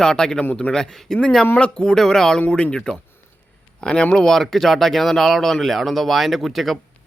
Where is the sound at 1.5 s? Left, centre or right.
Left.